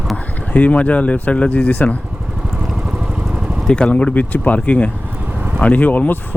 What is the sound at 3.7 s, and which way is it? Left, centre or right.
Speech, left.